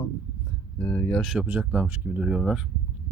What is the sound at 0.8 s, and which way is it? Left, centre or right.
Speech, centre.